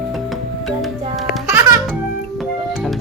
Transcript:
기다리자.